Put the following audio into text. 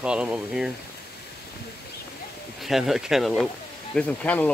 Call them over here. Cantaloupe. There's some cantaloupe.